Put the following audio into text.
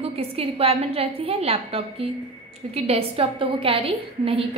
को किसकी रिक्वायरमेंट रहती है? लैपटॉप की, क्योंकि डेस्कटॉप तो वो कैरी नहीं।